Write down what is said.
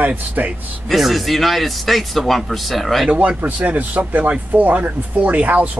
States. This is the United States, the 1%, right? And the 1% is something like 440 households.